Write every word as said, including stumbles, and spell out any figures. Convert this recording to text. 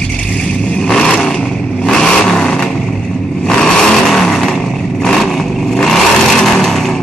(no speech)